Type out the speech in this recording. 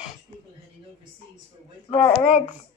But let's.